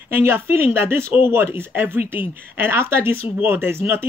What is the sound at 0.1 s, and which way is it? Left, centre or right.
Speech, right.